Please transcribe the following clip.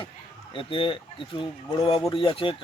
এতে কিছু বড়োবাবুরই আছে।